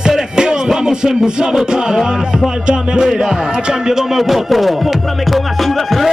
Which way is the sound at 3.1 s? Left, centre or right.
Centre.